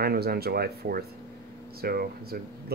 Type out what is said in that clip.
Mine was on July 4th, so it's a